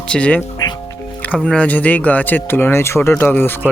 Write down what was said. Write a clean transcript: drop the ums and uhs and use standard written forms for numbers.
হচ্ছে যে আপনারা যদি গাছের তুলনায় ছোটো টব ইউজ করেন।